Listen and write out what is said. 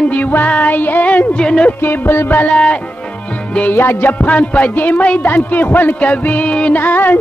دی وایې نجونو کې بلبله دی یا جب خان په دې میدان کې خوند کوي نه.